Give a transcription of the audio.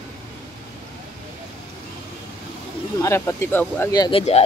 हमारा पति बाबू आगे आगे जा।